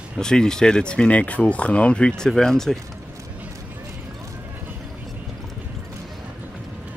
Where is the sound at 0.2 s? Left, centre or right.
Centre.